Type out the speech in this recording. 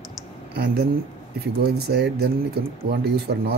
And then if you go inside, then you can want to use for